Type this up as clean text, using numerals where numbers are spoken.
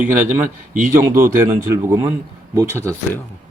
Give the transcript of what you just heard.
보이긴 하지만 이 정도 되는 질부금은 못 찾았어요.